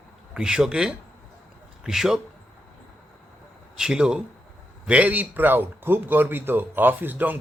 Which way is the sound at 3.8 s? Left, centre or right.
Centre.